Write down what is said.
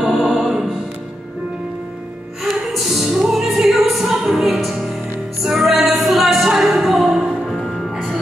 And soon as you submit, surrender flesh and bone, at